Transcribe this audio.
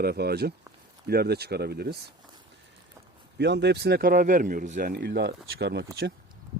Tarafı ağacın. İleride çıkarabiliriz. Bir anda hepsine karar vermiyoruz yani illa çıkarmak için.